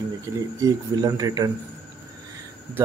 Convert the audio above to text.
के लिए एक विलन रिटर्न।